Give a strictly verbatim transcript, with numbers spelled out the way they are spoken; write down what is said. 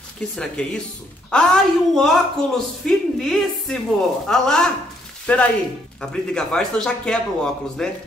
O que será que é isso? Ai, um óculos finíssimo! Ah lá! Peraí, abrir de gavar, senão já quebra o óculos, né?